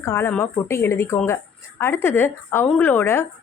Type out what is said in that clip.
காலமாக போட்டு எழுதிக்கோங்க. அடுத்தது அவங்களோட.